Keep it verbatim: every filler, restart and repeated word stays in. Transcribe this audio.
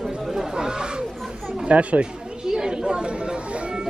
Ashley.